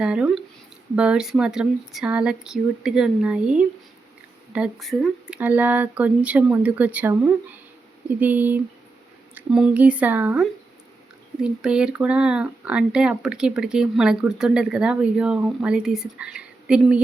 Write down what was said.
Birds మాత్రం చాలా క్యూట్గా ఉన్నాయి, డక్స్. అలా కొంచెం ముందుకు వచ్చాము. ఇది ముంగీసా, దీని పేరు కూడా అంటే అప్పటికి ఇప్పటికి మనకు గుర్తుండదు కదా, వీడియో మళ్ళీ తీసి దీని.